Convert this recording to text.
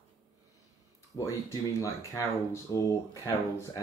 What do you mean, like carols or carols?